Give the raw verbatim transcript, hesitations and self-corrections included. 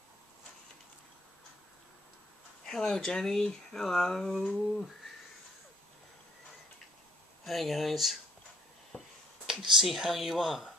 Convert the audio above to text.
Hello, Jenny. Hello. Hey guys. Came to see how you are.